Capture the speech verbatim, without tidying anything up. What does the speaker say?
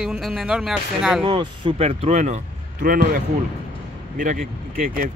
Un, un enorme arsenal. Tenemos super trueno, trueno de Hulk. Mira qué, qué, qué.